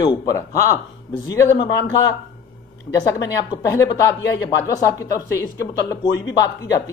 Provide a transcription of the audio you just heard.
ऊपर। हाँ, वज़ीर आज़म इमरान खान, जैसा कि मैंने आपको पहले बता दिया, ये बाजवा साहब की तरफ से इसके मुतल्लिक कोई भी बात की जाती।